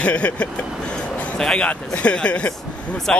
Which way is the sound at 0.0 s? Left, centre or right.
Centre.